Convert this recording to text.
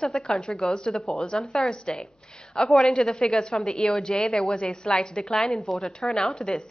Of the country goes to the polls on Thursday. According to the figures from the EOJ, there was a slight decline in voter turnout this